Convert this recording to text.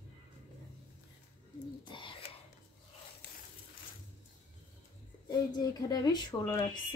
এই যে এখানে আমি 16 রাখছি।